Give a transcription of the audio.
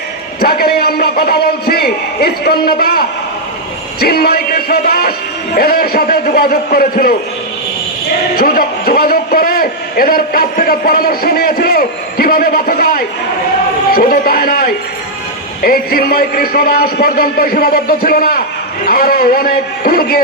যাকে নিয়ে আমরা কথা বলছি, ইসকন নেতা চিন্ময় কৃষ্ণ দাস এদের সাথে যোগাযোগ করেছিল। যোগাযোগ করে এদের কাছ থেকে পরামর্শ নিয়েছিল কিভাবে বাঁচা যায়। শুধু তাই নয়, এই চিন্ময় কৃষ্ণ দাস পর্যন্ত সীমাবদ্ধ ছিল না, আরো অনেক দূর গিয়ে।